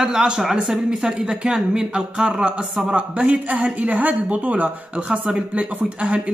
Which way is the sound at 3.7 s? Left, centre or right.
Right.